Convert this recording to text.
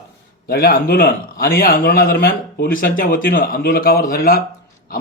झालेलं आंदोलन आणि या आंदोलनादरम्यान पोलिसांच्या वतीनं आंदोलकावर झालेला.